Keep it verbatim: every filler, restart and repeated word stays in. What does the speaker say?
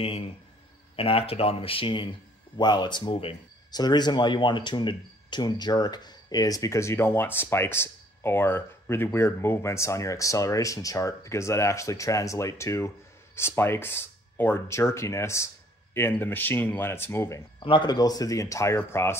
Being enacted on the machine while it's moving. So the reason why you want to tune to tune jerk is because you don't want spikes or really weird movements on your acceleration chart, because that actually translate to spikes or jerkiness in the machine when it's moving. I'm not gonna go through the entire process.